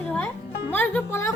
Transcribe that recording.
হয়। মই এইটো পলাও।